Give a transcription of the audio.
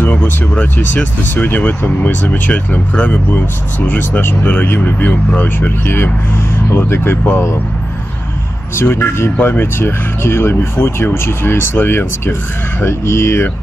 Господи, братья и сестры, сегодня в этом мы замечательном храме будем служить с нашим дорогим, любимым правящим архиереем Владыкой Павлом. Сегодня день памяти Кирилла и Мефодия, учителей славянских. И